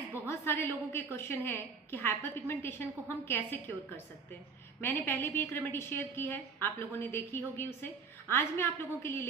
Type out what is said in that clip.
बहुत सारे लोगों के क्वेश्चन है कि हाइपरपिगमेंटेशन को हम कैसे क्योर कर सकते हैं। मैंने पहले भी एक रेमेडी शेयर की है, आप लोगों ने देखी होगी उसे। आज मैं आप लोगों के लिए